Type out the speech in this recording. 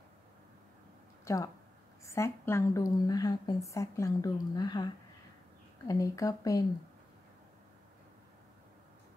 เจาะแซกลังดุมนะคะ เป็นแซกลังดุมนะคะ อันนี้ก็เป็น